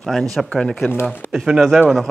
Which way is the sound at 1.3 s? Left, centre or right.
Centre.